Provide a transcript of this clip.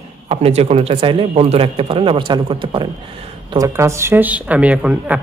আপনি যে কোনোটা চাইলে বন্ধ রাখতে পারেন, আবার চালু করতে পারেন। তো কাজ শেষ, আমি এখন।